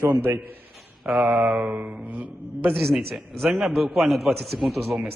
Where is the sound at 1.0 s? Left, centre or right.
Right.